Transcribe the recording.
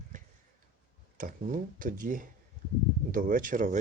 Так, ну тоді до вечора.